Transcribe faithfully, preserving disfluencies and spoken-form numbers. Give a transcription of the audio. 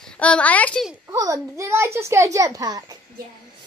Um, I actually, hold on, did I just get a jetpack? Yes.